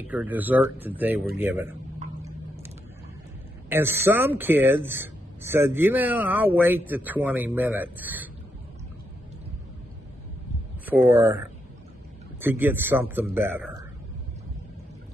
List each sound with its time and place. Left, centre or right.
0.0 s speech: centre
3.6 s speech: centre
10.9 s speech: centre